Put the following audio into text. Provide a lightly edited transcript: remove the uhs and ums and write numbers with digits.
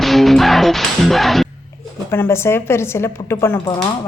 இப்போ நம்ம சிவப்பரிசியில் புட்டு பண்ண போகிறோம்.